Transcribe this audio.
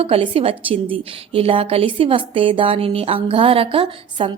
కలిసి వచ్చింది. ఇలా కలిసి వస్తే దానిని అంగారక.